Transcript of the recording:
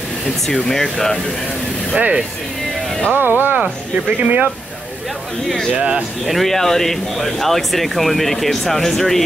Into America. Hey! Oh wow, you're picking me up? Yep, I'm here. Yeah, in reality, Alex didn't come with me to Cape Town. He's already